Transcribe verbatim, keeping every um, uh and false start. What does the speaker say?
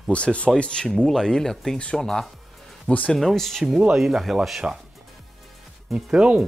Você só estimula ele a tensionar. Você não estimula ele a relaxar. Então,